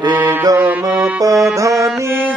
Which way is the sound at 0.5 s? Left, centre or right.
Right.